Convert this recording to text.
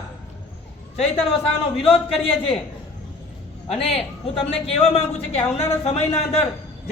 ચૈતર વસાવાનો વિરોધ કરીએ છીએ. અને હું તમને કહેવા માંગુ છું કે આવનારા સમયના અંદર.